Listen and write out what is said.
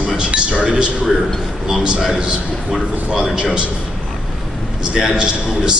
Much. He started his career alongside his wonderful father, Joseph. His dad just owned a